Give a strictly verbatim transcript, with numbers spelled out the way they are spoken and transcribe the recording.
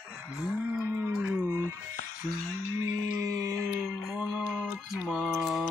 Yavrum seni unutmam.